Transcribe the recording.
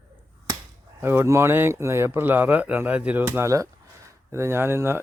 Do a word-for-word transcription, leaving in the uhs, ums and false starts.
Good morning. ഇന്ന് April ആറ് രണ്ടായിരത്തി ഇരുപത്തിനാല്. ഇത് ഞാനിന്ന്.